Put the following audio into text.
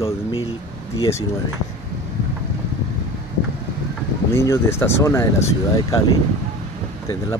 2019. Niños de esta zona de la ciudad de Cali tendrán la